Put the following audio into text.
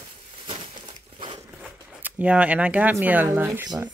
You all, and I got me a lunchbox.